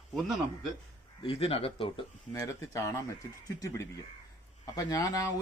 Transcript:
ഒന്ന് നമുക്ക് ഇതിനകത്തോട്ട് നിരത്തി ചാണകം വെച്ചിട്ട് ചുറ്റി പിടിപ്പിക്കാം. അപ്പം ഞാൻ ആ